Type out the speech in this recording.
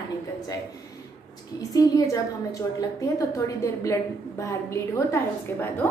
निकल जाए। इसीलिए जब हमें चोट लगती है तो थोड़ी देर ब्लड बाहर ब्लीड होता है, उसके बाद वो।